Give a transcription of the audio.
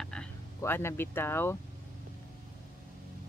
Kuan na bitaw.